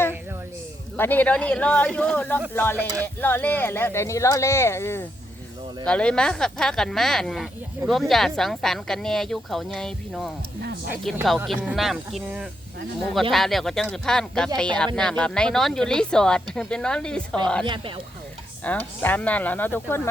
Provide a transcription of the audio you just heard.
บัดนี้เดี๋ยวนี้รออยู่รอเล่รอเล่แล้วเดี๋ยวนี้รอเล่เออ ก็เลยมาพากันมาอั่นรวมญาติสังสรรค์กันแน่อยู่เขาใหญ่พี่น้อง กินข้าวกินน้ำกินหมูกระทะแล้วก็จังสิพานกลับไปอาบน้ำอาบในนอนอยู่รีสอร์ท ไปนอนรีสอร์ท ยายไปเอาเขา เอาตามนั้นล่ะเนาะทุกคน